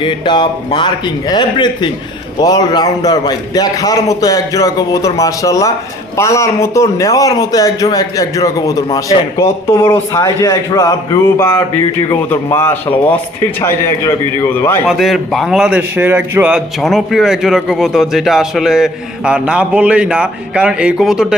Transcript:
Get up, marking, everything allrounder ভাই। দেখার মতো এক জোড়া কবুতর মার্শাল্লাহ, পালার মতো নেওয়ার মতো এক জোড়া কবুতর মার্শাল্লাহ। কত বড় সাইজে এক জোড়া ব্লু বার বিউটি কবুতর মার্শাল্লাহ, অস্থির সাইজে এক জোড়া বিউটি কবুতর ভাই। আমাদের বাংলাদেশের এক জোড়া জনপ্রিয় এক জোড়া কবুতর, যেটা আসলে না বললেই না, কারণ এই কবুতরটা।